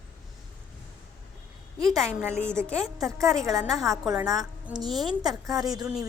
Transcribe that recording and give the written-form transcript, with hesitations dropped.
ಈ ಟೈಮ್ನಲ್ಲಿ ಇದಕ್ಕೆ ತರಕಾರಿಗಳನ್ನು ಹಾಕ್ಕೊಳ್ಳೋಣ. ಏನು ತರಕಾರಿ ಇದ್ದರೂ ನೀವು.